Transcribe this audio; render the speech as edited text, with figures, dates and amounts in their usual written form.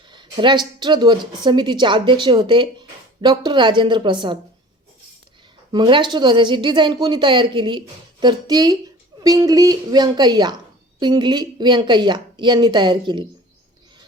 राष्ट्रध्वज समितीचे अध्यक्ष होते डॉक्टर राजेंद्र प्रसाद. मग राष्ट्रध्वजाची डिझाईन कोणी तयार केली? तर ती पिंगली व्यंकय्या यांनी तयार केली.